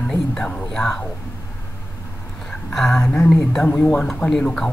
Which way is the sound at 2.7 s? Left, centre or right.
Centre.